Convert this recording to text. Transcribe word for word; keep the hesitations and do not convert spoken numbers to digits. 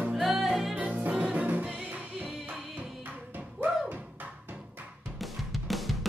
Later to me. Woo!